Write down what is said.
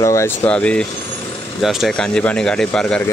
Hello guys, तो अभी just एक कांजीपानी घाटी पार करके।